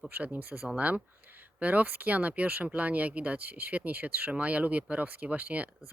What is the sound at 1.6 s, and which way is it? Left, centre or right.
Speech, right.